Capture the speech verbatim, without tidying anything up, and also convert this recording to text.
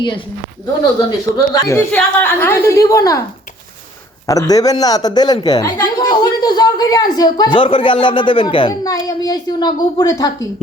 দুজনে ছোট দিছি আমার আমি। আমি তো দিব না। আর দেবেন না তা দিলেন কেন? দিব, উনি তো জোর করে আনছে। জোর করে আনলে আপনি দেবেন কেন? নাই, আমি এসে ওনাকে উপরে থাকি।